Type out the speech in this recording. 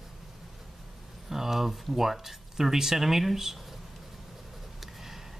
of what, 30 centimeters?